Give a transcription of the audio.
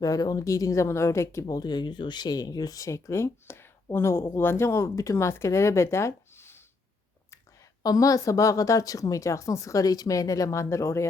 Böyle onu giydiğin zaman ördek gibi oluyor yüzü şeyin, yüz şeklin. Onu kullanacağım. O bütün maskelere bedel. Ama sabaha kadar çıkmayacaksın. Sigara içmeyen elemanları oraya.